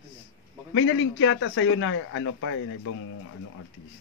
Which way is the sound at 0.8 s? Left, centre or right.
Left.